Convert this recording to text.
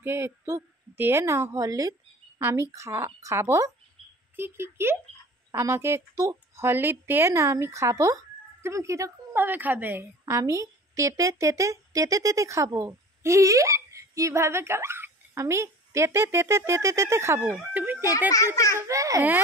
একটু দে না হরলিক্স, আমি খাবো। কি কি কি? আমাকে একটু হরলিক্স দে না, আমি খাবো। তুমি কিরকম ভাবে খাবে? আমি তেতে তেতে তেতে তেতে খাবো। কিভাবে খাবে? আমি তেতে তেতে তেতে তেতে খাবো। তুমি তেতে তেতে খাবে? হ্যাঁ।